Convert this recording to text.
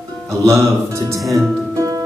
A love to tend.